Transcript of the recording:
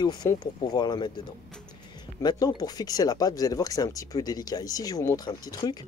Au fond pour pouvoir la mettre dedans. Maintenant, pour fixer la pâte, vous allez voir que c'est un petit peu délicat. Ici, je vous montre un petit truc.